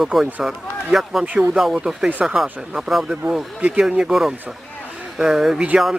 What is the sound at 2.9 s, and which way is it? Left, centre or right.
Speech, centre.